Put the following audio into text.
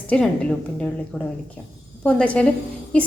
രണ്ട് ലൂപ്പിന്റെ ഉള്ളിൽ കൂടെ വലിക്കാം. അപ്പോൾ എന്താ വെച്ചാൽ ഈ